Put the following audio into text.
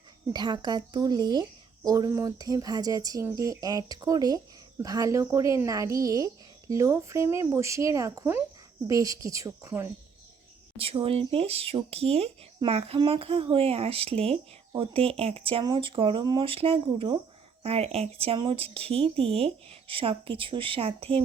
ঢাকা তুলে ওর মধ্যে ভাজা চিংড়ি অ্যাড করে ভালো করে নাড়িয়ে লো ফ্লেমে বসিয়ে রাখুন বেশ কিছুক্ষণ। ঝোল বেশ শুকিয়ে মাখা মাখা হয়ে আসলে ওতে 1 চামচ গরম মশলা গুঁড়ো আর 1 চামচ ঘি দিয়ে সব কিছুর সাথে।